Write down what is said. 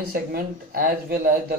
Segment as well as the